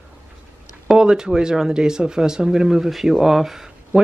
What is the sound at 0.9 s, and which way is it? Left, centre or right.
Speech, centre.